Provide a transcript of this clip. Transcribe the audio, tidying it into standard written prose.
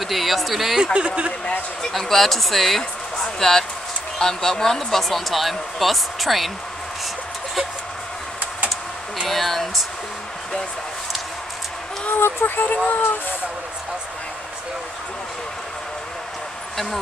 Day yesterday. I'm glad to say that I'm glad we're on the bus on time. Bus, train. And oh, look, we're heading off. And